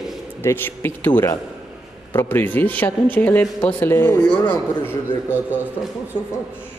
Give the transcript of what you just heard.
Deci pictură, propriu-zis, și atunci ele pot să le... Nu, eu n-am prejudecat asta, poți să faci.